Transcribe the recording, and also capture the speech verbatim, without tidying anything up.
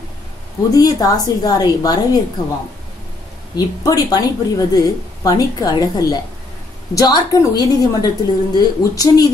புதிய தாசில்தாரை வரவேற்கவாம். இப்படி பணிபுரிவது பணிக்கு அழகல்ல. ஜார்க்கண்ட் உயர்நீதிமன்றத்திலிருந்து உச்சநீதி.